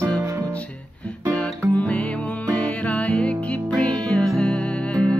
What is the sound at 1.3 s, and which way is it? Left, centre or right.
Music, centre.